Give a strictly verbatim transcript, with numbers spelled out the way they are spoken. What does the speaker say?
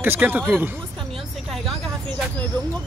Esquenta tudo. Duas caminhando sem carregar uma garrafinha de água, não bebeu um.